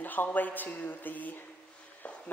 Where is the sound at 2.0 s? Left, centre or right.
Left.